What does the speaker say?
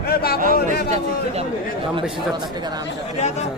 দাম বেশি যাচ্ছে।